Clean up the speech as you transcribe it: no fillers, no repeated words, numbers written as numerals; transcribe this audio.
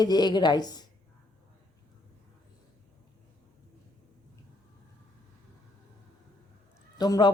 Egg rice. তোমরা।